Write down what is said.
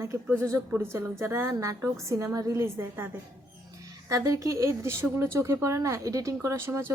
নাকি প্রযোজক পরিচালক যারা নাটক সিনেমা রিলিজ দেয় তাদের কি এই দৃশ্যগুলো চোখে পড়ে না? এডিটিং করার সময়?